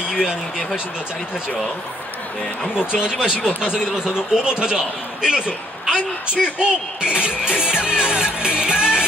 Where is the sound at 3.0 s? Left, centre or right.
Centre.